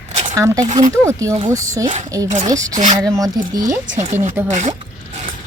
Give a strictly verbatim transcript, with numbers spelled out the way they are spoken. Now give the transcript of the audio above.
আমটা কিন্তু অতি অবশ্যই এইভাবে স্ট্রেনারের মধ্যে দিয়ে ছেঁকে নিতে হবে।